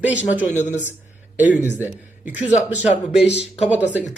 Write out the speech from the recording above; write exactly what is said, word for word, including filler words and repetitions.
beş maç oynadınız evinizde. iki yüz altmış çarpı beş kapatarsak.